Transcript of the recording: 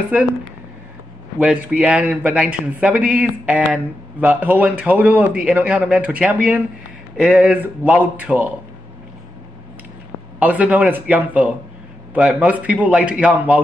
Which began in the 1970s, and the whole in total of the Intercontinental Champion is Walter, also known as Gunther, but most people like to call him.